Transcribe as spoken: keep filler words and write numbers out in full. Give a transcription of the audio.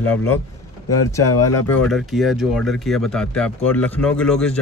Vlog यार चाय वाला पे ऑर्डर किया, जो ऑर्डर किया बताते हैं आपको। और लखनऊ के लोग इस।